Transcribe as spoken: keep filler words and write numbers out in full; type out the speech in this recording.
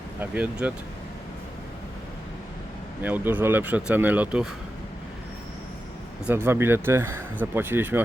A Vietjet miał dużo lepsze ceny lotów. Za dwa bilety zapłaciliśmy.